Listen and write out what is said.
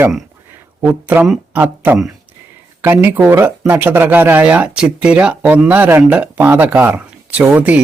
ഉത്രം, അത്തം. കന്നിക്കൂറ് നക്ഷത്രക്കാരായ ചിത്തിര 1, 2 പാദക്കാർ. ചോതി.